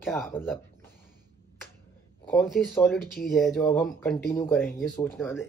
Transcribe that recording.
क्या मतलब कौन सी सॉलिड चीज़ है जो अब हम कंटिन्यू करें, ये सोचने वाले।